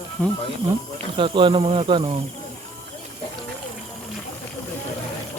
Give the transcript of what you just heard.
Nakakuha ng mga kuan oh.